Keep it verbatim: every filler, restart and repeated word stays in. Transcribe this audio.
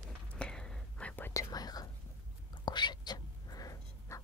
Мы будем их кушать. Ну,